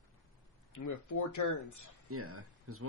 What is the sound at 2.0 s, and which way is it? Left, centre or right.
Speech, right.